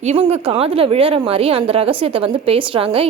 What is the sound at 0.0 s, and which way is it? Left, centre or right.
Speech, right.